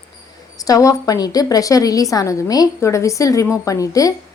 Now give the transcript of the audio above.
Stove off பண்ணிவிட்டு pressure release ஆனதுமே இதோட whistle remove பண்ணிவிட்டு.